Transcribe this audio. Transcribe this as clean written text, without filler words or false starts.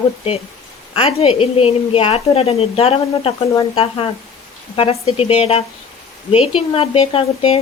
ಆಗುತ್ತೆ. ಆದರೆ ಇಲ್ಲಿ ನಿಮಗೆ ಆತುರದ ನಿರ್ಧಾರವನ್ನು ತಗೊಳ್ಳುವಂತಹ ಪರಿಸ್ಥಿತಿ ಬೇಡ. ವೇಟಿಂಗ್ ಮಾಡಬೇಕಾಗುತ್ತೆ.